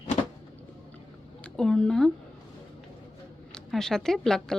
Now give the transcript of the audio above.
ওড়না আর সাথে black colour.